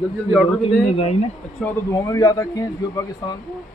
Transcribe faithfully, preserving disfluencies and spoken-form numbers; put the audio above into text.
जल्दी जल्दी ऑर्डर भी दें। डिजाइन है। अच्छा हो तो दुआ में भी याद रखें। जियो पाकिस्तान।